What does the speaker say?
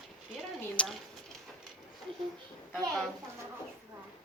Піраміда. Така.